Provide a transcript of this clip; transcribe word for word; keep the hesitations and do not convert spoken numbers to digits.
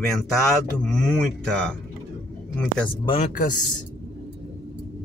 Movimentado, muita, muitas bancas.